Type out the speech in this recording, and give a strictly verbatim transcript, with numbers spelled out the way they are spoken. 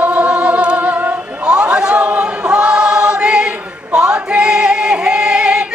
অসম্ভবের পথে।